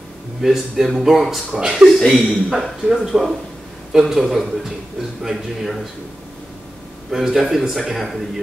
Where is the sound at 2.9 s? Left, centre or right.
Centre.